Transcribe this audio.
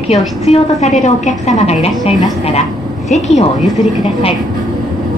を必要とされるお客様がいらっしゃいましたら、席をお譲りください。